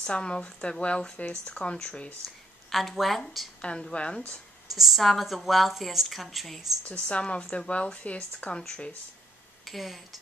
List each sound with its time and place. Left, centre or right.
0.0 s speech: left
2.2 s a sound: centre
3.6 s speech: left
4.6 s a woman's voice: centre
6.8 s speech: left
9.7 s a woman's voice: centre